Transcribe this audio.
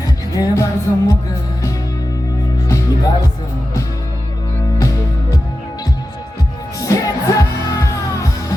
Nie bardzo mogę, nie bardzo. Się da!